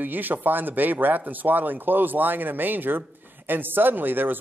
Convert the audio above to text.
Ye shall find the babe wrapped in swaddling clothes, lying in a manger. And suddenly there was